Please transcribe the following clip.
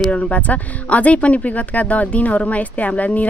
दिइरहनु भएको छ। अझै पनि विगतका दिनहरूमा यस्तै हामीलाई।